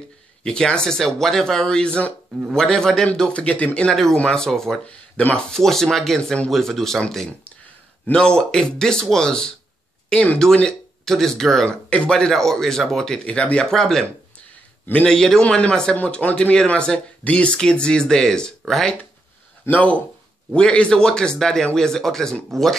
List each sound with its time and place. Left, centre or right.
0.4 s speech: centre
3.3 s speech: left
3.9 s speech: centre
11.1 s speech: centre
15.0 s speech: centre
15.4 s speech: left
15.7 s speech: centre
16.0 s speech: left
16.6 s speech: left
19.7 s speech: left; by 22.8 s centre